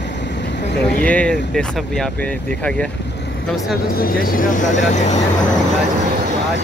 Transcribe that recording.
तो ये सब यहाँ पे देखा गया। नमस्कार दोस्तों, जय श्री राम, राधे राधे, जय माता दी। तो आज।